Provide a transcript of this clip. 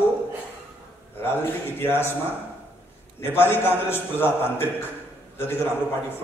राजनीतिक इतिहासमा नेपाली काङ्ग्रेस प्रजातान्त्रिक जतिखेर हाम्रो पार्टी।